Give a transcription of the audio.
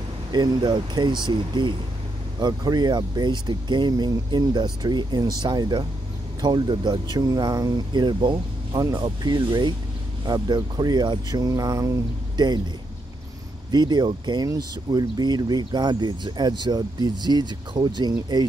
In the KCD, a Korea-based gaming industry insider told the JoongAng Ilbo, an affiliate of the Korea JoongAng Daily, video games will be regarded as a disease-causing agent.